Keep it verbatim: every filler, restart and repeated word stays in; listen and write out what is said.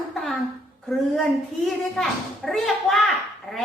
ต่างๆ เคลื่อนที่ด้วยค่ะ เรียกว่าแ